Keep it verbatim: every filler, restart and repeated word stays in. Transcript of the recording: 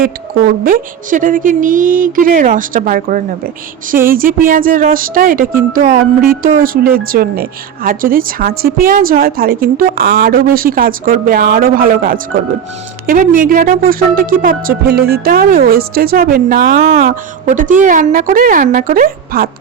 করবে, সেটা থেকে নিগড়ে রসটা বার করে নেবে। সেই যে পেঁয়াজের রসটা, এটা কিন্তু অমৃত চুলের জন্যে। আর যদি ছাঁচি পেঁয়াজ হয় তাহলে কিন্তু আরও বেশি কাজ করবে, আরও ভালো কাজ করবে। এবার নেগড়ানো পোর্শনটা কি ভাবছো ফেলে দিতে হবে, ওয়েস্টেজ হবে? না, ওটা দিয়ে রান্না করে রান্না করে ভাত।